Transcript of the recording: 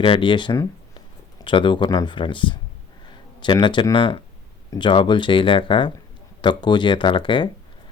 Graduation చదువుకున్నాను friends. చిన్న చిన్న జాబులు చేయలేక తక్కువ జీతాలకే.